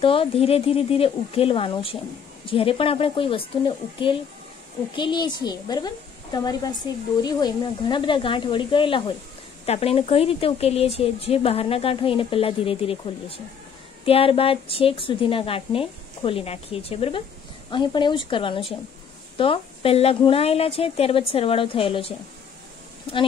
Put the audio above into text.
તો ધીરે ધીરે ધીરે ઉકેલવાનું છે. જ્યારે પણ આપણે કોઈ વસ્તુને ઉકેલીએ છીએ, બરાબર? તમારી પાસે એક દોરી હોય, એમાં ઘણા બધા ગાંઠ વળી ગયેલા હોય, તો આપણે એને કઈ રીતે ઉકેલીએ છીએ? જે બહારના ગાંઠ હોય એને પહેલાં ધીરે ધીરે ખોલીએ છીએ, ત્યારબાદ છેક સુધીના ગાંઠને ખોલી નાખીએ છીએ, બરાબર? અહીં પણ એવું જ કરવાનું છે. તો પહેલાં ગુણાયેલા છે, ત્યારબાદ સરવાળો થયેલો છે અને